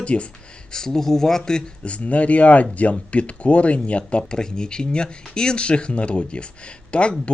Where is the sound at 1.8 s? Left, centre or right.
Left.